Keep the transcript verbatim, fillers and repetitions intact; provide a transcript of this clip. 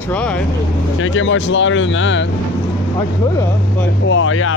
Try. Can't get much louder than that. I could have, but... Well, yeah.